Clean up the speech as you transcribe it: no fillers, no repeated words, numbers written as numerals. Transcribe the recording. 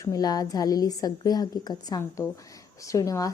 लक्ष्मीला झालेली सगळी हकीकत सांगतो. श्रीनिवास.